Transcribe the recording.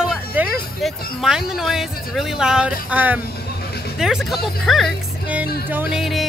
It's mind the noise, it's really loud. There's a couple perks in donating.